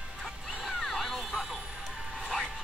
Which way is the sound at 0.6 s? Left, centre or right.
Centre.